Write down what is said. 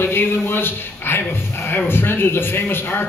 I gave them was, I have a friend who's a famous artist.